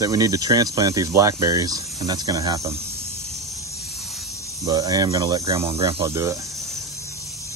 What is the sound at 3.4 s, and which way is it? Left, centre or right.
Snake, centre.